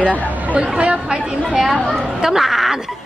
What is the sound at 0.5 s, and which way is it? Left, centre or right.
Speech, right.